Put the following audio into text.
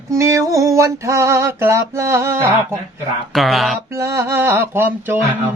นิ้ววันทากราบลา กราบนะกราบ กราบ กราบลาความจน อ่ะเอา